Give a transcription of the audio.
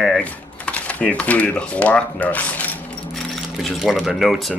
He included Locknuts, which is one of the notes in